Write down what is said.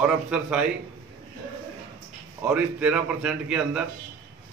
और अफसरशाही और इस 13% के अंदर।